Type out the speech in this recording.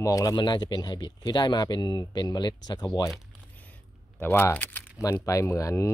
มองแล้วมันน่าจะเป็นไฮบริดคือได้มาเป็นเมล็ดซาคาวอย แต่ว่ามันไปเหมือน